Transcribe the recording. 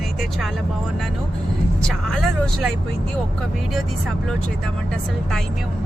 అయితే చాలా బాగున్నాను. చాలా రోజులు అయిపోయింది ఒక్క వీడియో తీసి అప్లోడ్ చేద్దామంటే అసలు టైమే.